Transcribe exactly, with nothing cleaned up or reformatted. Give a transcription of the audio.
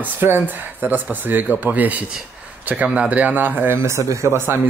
Sprzęt, teraz pasuje go powiesić. Czekam na Adriana, my sobie chyba sami.